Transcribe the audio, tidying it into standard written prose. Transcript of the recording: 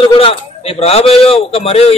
కూడా రేపు రాబోయే ఒక మరో.